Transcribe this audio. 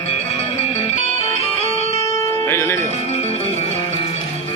લઈ લો, લઈ લો.